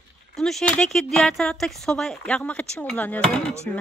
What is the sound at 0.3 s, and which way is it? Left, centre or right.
Speech, centre.